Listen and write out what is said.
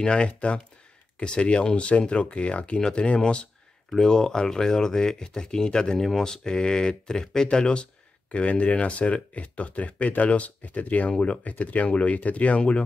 Esta, que sería un centro que aquí no tenemos. Luego alrededor de esta esquinita tenemos tres pétalos, que vendrían a ser estos tres pétalos, este triángulo, este triángulo y este triángulo.